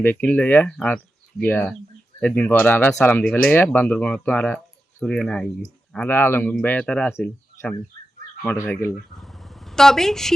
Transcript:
বেকিন লইয়া আর গিয়া একদিন পর আমরা সালাম দি ফেলে বান্দরবন তো আরা ছড়িয়ে না আই আর আলমগীর ভাইয়া তারা আছিল সামনে মোটরসাইকেল। তবে।